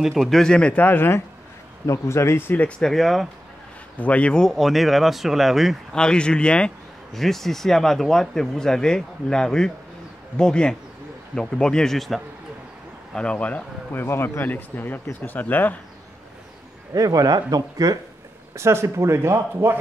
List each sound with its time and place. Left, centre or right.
0.0 s speech: centre
0.8 s speech: left
2.8 s speech: centre
4.0 s speech: centre
5.9 s speech: centre
13.1 s speech: centre
14.0 s speech: left
16.9 s speech: right
18.5 s speech: right